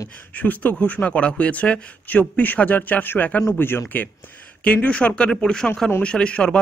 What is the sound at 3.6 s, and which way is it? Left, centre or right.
Speech, left.